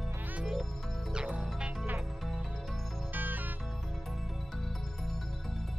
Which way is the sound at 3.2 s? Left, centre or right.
Right.